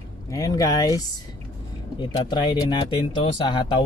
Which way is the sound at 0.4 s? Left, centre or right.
Centre.